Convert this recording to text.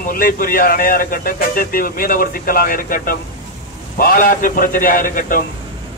முல்லை பெரியார் அணையா இருக்கட்டும், கச்சத்தீவு மீனவர் சிக்கலாக இருக்கட்டும், பாலாற்று பிரச்சனையாக இருக்கட்டும்,